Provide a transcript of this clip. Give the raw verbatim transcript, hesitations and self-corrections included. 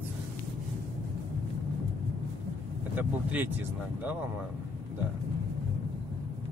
Это был третий знак, да, по-моему? Да.